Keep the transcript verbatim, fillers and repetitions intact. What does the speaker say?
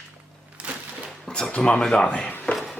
Co tu mamy dalej?